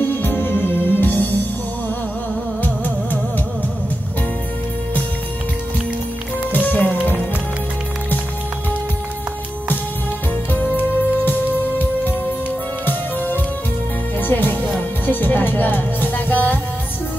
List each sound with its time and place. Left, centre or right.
0.0 s music: left
2.6 s music: left
6.5 s music: left
10.5 s music: left
12.8 s music: left